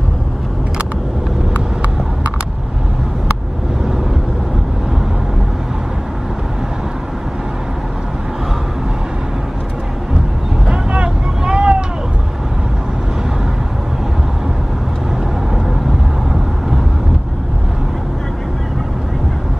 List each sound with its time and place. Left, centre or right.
1.5 s vehicle: right
10.7 s vehicle: right